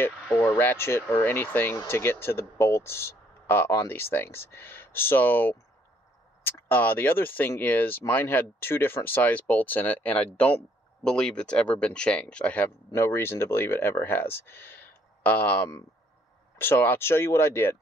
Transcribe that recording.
Or ratchet or anything to get to the bolts on these things. So the other thing is mine had two different size bolts in it, and I don't believe it's ever been changed. I have no reason to believe it ever has. So I'll show you what I did.